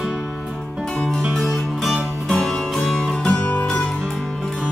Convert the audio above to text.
(no speech)